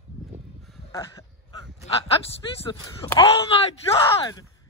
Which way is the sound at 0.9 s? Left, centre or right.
Centre.